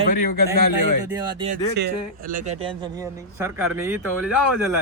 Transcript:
ફરી વખત ના લેવાય. તો દેવા દે જ છે, એટલે કઈ ટેન્શન છે નહીં. સરકારની ઈ તો ઓલી જાઓ જલા.